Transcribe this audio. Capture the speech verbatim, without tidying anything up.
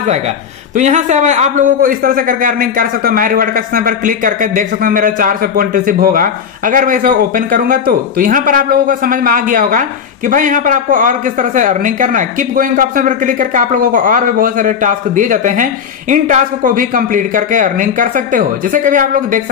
जाएगा। तो यहाँ से अब आप लोगों को इस तरह से करके अर्निंग कर सकते हो। मैं रिवार्ड का ऑप्शन पर क्लिक करके देख सकते हो मेरा चार सौ पॉइंट रिसीव होगा अगर मैं इसे ओपन करूंगा तो। तो यहाँ पर आप लोगों को समझ में आ गया होगा कि भाई यहाँ पर आपको और किस तरह से अर्निंग करना है। कीप गोइंग का ऑप्शन पर क्लिक करके आप लोगों को और भी बहुत सारे टास्क दिए जाते हैं, इन टास्क को भी कंप्लीट करके अर्निंग कर सकते हो। जैसे कभी आप लोग देख सकते।